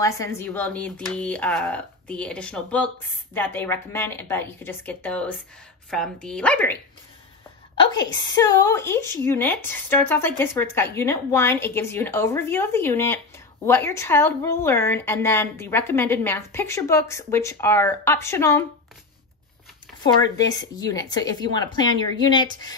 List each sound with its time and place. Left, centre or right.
0.0 s speech: centre
7.9 s speech: centre
20.0 s speech: centre